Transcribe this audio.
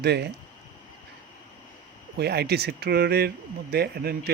ওই IT সেক্টরের মধ্যে।